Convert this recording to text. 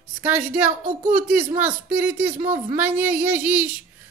Z každého okultismu a spiritismu v jméně Ježíš.